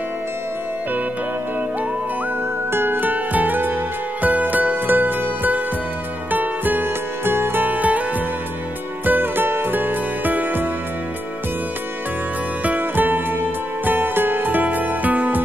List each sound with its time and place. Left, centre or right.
2.7 s music: right
7.6 s music: right
9.0 s music: right
12.6 s music: right